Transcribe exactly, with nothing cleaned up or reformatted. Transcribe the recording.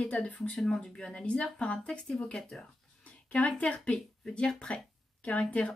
L'état de fonctionnement du bioanalyseur par un texte évocateur. Caractère P veut dire prêt. Caractère